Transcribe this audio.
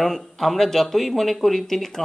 কারণ আমরা যতই মনে করি তিনি।